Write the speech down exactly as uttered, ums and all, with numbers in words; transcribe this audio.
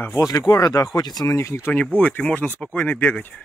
Возле города охотиться на них никто не будет, и можно спокойно бегать.